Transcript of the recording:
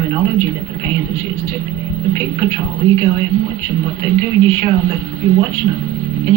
Terminology that the Panthers used to. The pig patrol, you go out and watch them, what they do, and you show them that you're watching them. And